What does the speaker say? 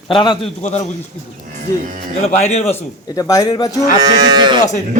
রানা, তুই কথাটা বুঝিস কিন্তু। জি। এটা হলো বাইরের বাছুর। এটা বাইরের বাছুর। 8 কেজি পেটও আছে।